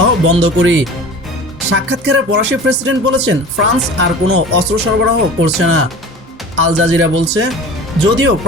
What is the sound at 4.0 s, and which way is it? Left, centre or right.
Speech, right.